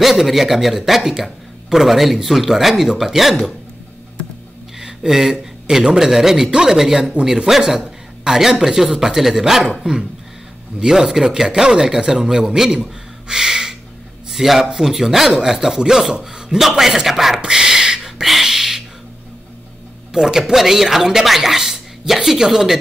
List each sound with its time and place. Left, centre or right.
0.0 s a woman's voice: centre
4.7 s a man's voice: centre
10.8 s a woman's voice: centre
17.4 s a sound: centre
18.2 s a sound: centre
20.1 s music: centre
20.5 s a woman's voice: centre